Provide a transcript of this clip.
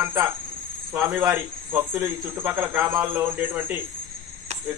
అంతా స్వామివారి భక్తులు ఈ చుట్టుపక్కల గ్రామాల్లో ఉండేటువంటి.